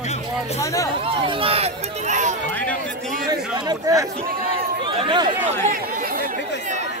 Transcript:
Line up at the end zone. At the line.